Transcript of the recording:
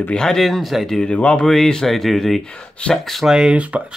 The beheadings, they do the robberies, they do the sex slaves, but